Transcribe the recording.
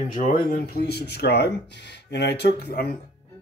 Enjoy, then please subscribe. And I'm